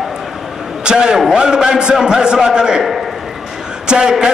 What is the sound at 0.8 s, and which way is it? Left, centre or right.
A man's voice, centre.